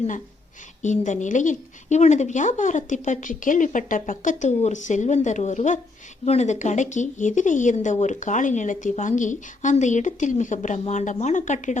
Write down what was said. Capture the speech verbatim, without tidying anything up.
இந்த நிலையில் இவனது வியாபாரத்தை பற்றி கேள்விப்பட்ட பக்கத்து ஊர் செல்வந்தர் ஒருவர் இவனது கடைக்கு எதிரே இருந்த ஒரு காலி நிலத்தை வாங்கி அந்த இடத்தில் மிக பிரம்மாண்டமான கட்டிடம்.